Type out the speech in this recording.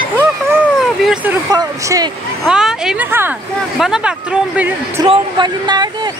Uhu, bir sürü şey. Aa Emirhan, bana bak, trombolinlerde.